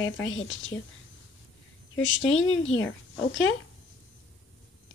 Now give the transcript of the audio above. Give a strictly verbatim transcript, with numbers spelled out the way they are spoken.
If I hit you. You're staying in here, okay?